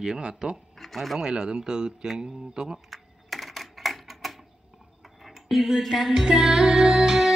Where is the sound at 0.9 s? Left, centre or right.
Centre.